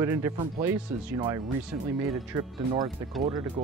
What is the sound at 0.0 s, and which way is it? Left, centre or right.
Speech, centre.